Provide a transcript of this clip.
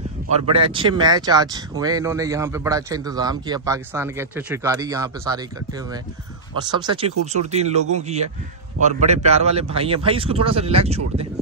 और बड़े अच्छे मैच आज हुए। इन्होंने यहाँ पे बड़ा अच्छा इंतज़ाम किया। पाकिस्तान के अच्छे शिकारी यहाँ पे सारे इकट्ठे हुए हैं और सबसे अच्छी खूबसूरती इन लोगों की है और बड़े प्यार वाले भाई हैं। भाई इसको थोड़ा सा रिलैक्स छोड़ दें।